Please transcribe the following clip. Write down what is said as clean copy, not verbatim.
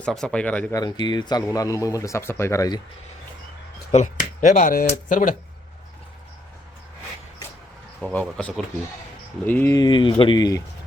साफसफाई करायची, कारण की चालवून आणून मग म्हटलं साफसफाई करायची. चला ए भारत, सर पुढे. हो का, कसं करतोय लई गडी.